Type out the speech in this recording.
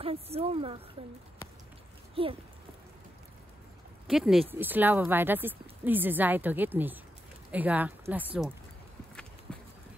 Kannst so machen. Hier. Geht nicht. Ich glaube, weil das ist diese Seite geht nicht. Egal, lass so.